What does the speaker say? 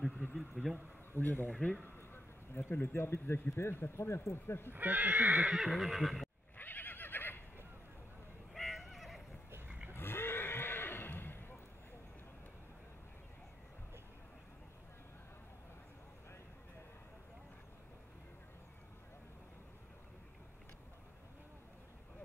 Du Crédit Briand au lieu d'Angers. On appelle le derby des AQPS, la première course classique dans le des AQPS de.